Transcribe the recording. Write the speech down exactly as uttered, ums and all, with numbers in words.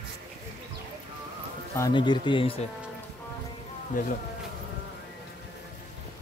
पानी गिरती है यहीं से, देख लो।